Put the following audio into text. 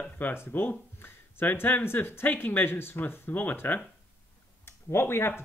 First of all. So in terms of taking measurements from a thermometer, what we have to